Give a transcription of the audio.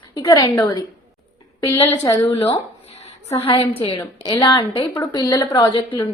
ఇక రెండవది, పిల్లల చదువులో సహాయం చేయడం. ఎలా అంటే ఇప్పుడు పిల్లల ప్రాజెక్టులు.